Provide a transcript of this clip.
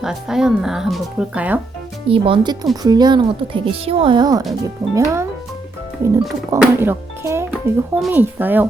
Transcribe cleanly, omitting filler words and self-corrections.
쌓였나 한번 볼까요? 이 먼지통 분리하는 것도 되게 쉬워요. 여기 보면 여기는 뚜껑을 이렇게 여기 홈이 있어요.